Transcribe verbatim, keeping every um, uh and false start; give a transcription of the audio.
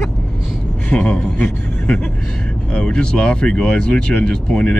Uh, we're just laughing, guys. Luchan just pointed.